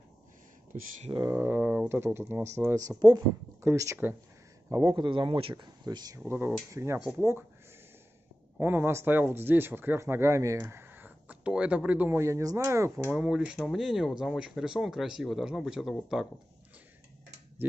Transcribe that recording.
То есть вот это вот у нас называется поп, крышечка, а lock — это замочек. То есть вот эта вот фигня pop-lock, он у нас стоял вот здесь, вот кверх ногами. Кто это придумал, я не знаю. По моему личному мнению, вот замочек нарисован красиво, должно быть это вот так вот.